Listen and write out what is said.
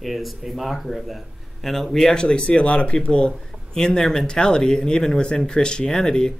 is a mocker of that. And we actually see a lot of people in their mentality, and even within Christianity,